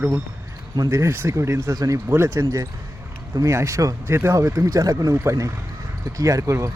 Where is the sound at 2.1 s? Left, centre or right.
Right.